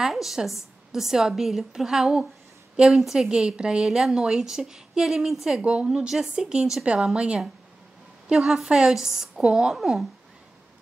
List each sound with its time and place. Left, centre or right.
0.0 s a woman's voice: centre
3.3 s a woman's voice: centre
5.6 s a woman's voice: right
5.9 s a woman's voice: centre
9.8 s speech: centre